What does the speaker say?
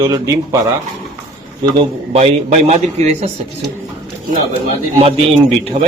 হলো ডিম পাড়া। ভাই ভাই মাদির কি রেস আছে কিছু? না ভাই, মাদি। মাদি ইনবিট হবে।